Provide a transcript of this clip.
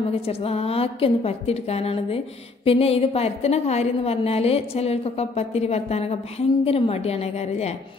നമുക്ക് ചെറുതാക്കി ഒന്ന് പരത്തിയെടുക്കാനാണിത്. പിന്നെ ഇത് പരത്തുന്ന കാര്യം എന്ന് പറഞ്ഞാൽ ചിലർക്കൊക്കെ പത്തിരി പരത്താനൊക്കെ ഭയങ്കര മടിയാണ് കാര്യം അല്ലേ.